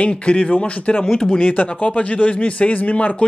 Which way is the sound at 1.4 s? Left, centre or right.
Left.